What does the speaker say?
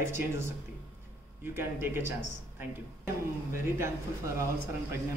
Life change हो सकती है। You can take a chance. Thank you. I am very thankful for Rahul sir and Pragna.